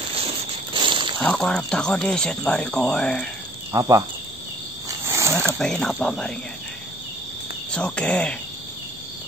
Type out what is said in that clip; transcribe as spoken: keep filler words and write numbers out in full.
Aku arep takon disit mari kowe. Apa? Kowe kepengin apa mari ngene? Soge.